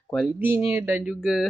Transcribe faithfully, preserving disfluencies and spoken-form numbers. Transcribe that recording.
Kualitinya dan juga.